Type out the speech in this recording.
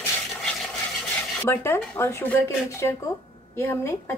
Butter और sugar के mixture को ये हमने।